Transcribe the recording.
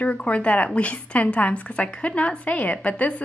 To record that at least 10 times because I could not say it, but this